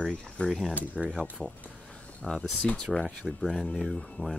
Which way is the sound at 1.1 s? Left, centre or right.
Centre.